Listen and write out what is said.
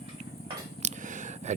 အဲ